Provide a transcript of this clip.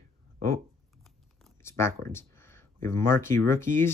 Oh, it's backwards. We have Marquee Rookies.